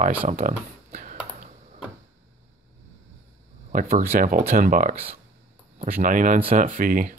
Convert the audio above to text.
Buy something. Like for example, 10 bucks. There's a 99-cent fee.